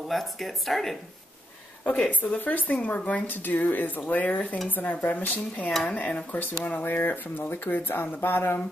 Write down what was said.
Let's get started. Okay, so the first thing we're going to do is layer things in our bread machine pan, and of course we want to layer it from the liquids on the bottom.